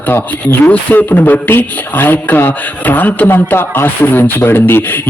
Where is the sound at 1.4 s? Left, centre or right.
Left.